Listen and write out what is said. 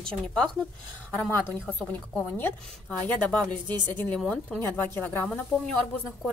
Ничем не пахнут, аромата у них особо никакого нет. Я добавлю здесь один лимон, у меня 2 килограмма, напомню, арбузных корок.